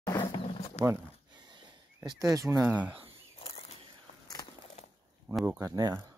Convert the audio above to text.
Bueno, esta es una Beaucarnea.